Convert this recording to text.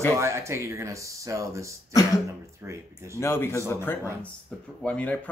So I take it you're going to sell this Day Out number 3 because no, because the print runs. I mean, I